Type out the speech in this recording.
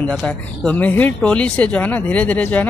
जाता है। तो मिहिर टोली से जो है ना धीरे धीरे जो है ना।